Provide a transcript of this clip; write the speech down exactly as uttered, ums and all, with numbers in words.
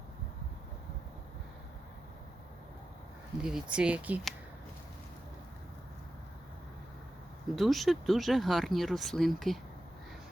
Дивіться, які дуже-дуже гарні рослинки.